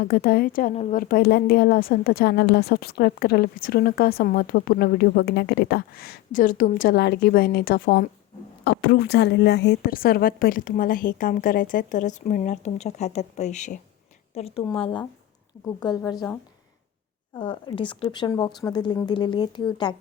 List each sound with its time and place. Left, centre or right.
0.0 s a woman's voice: left; by 16.2 s centre
17.3 s a woman's voice: left